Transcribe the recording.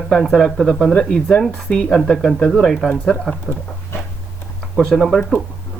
Answer ಆಗ್ತದಪ್ಪ ಅಂದ್ರೆ isn't she ಅಂತಕ್ಕಂಥದ್ದು right answer ಆಗ್ತದೆ. Question number 2.